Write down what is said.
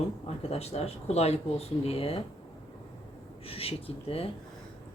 Arkadaşlar, kolaylık olsun diye şu şekilde.